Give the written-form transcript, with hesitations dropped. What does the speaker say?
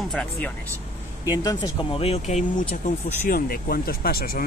Fracciones. Y entonces, como veo que hay mucha confusión de cuántos pasos son.